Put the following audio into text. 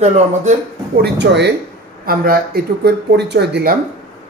গেল আমাদের পরিচয়ে, আমরা এটুকুর পরিচয় দিলাম।